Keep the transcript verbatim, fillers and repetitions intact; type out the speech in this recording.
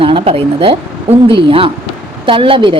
എന്നാണ് പറയുന്നത്. ഉംഗ്ലിയ, തള്ളവിരൽ.